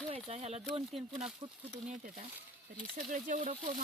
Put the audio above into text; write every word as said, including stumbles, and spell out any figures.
ठेवायचा. ह्याला दोन तीन पुन्हा फुट फुटून येते. तर हे सगळं जेवढं कोंब.